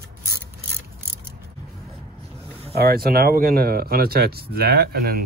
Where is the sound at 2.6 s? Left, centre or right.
Right.